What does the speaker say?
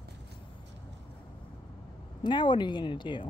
Now what are you going to do?